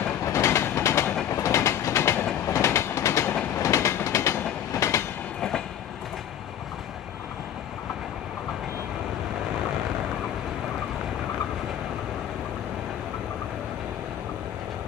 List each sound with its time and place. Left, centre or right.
0.2 s train: left